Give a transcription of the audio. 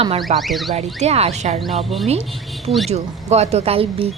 আমার বাপের বাড়িতে আষাঢ় নবমী পুজো। গতকাল।